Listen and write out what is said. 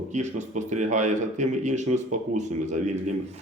Втішно спостерігає за тими іншими спокусами, за вільним.